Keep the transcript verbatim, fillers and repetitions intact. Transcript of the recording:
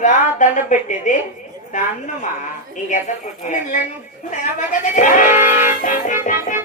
దండం పెట్టేది. దండమా? ఇంకెక్కడ?